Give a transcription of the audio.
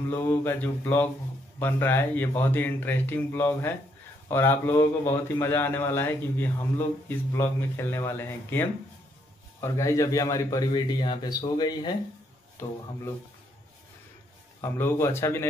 हम लोगों का जो ब्लॉग बन रहा है ये बहुत ही इंटरेस्टिंग ब्लॉग है और आप लोगों को बहुत ही मज़ा आने वाला है क्योंकि हम लोग इस ब्लॉग में खेलने वाले हैं गेम। और गाइस अभी हमारी परी बेटी यहाँ पे सो गई है, तो हम लोगों को अच्छा भी नहीं।